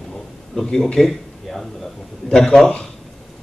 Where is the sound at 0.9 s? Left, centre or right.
Centre.